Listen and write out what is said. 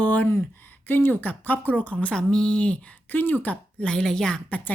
น ขึ้นอยู่กับครอบครัวของสามี ขึ้นอยู่กับหลาย ๆ อย่างปัจจัย